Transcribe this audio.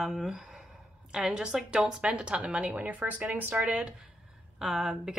And just like don't spend a ton of money when you're first getting started, because